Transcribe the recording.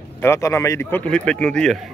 Ela tá na média de quantos litros de leite no dia?